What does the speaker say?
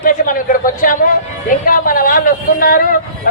చెప్పేసి మనం ఇక్కడికి వచ్చాము. ఇంకా మన వాళ్ళు వస్తున్నారు.